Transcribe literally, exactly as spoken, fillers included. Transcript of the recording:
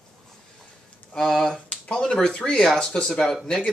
Uh, problem number three asks us about negative.